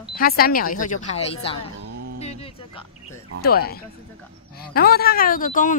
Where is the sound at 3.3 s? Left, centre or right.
Left.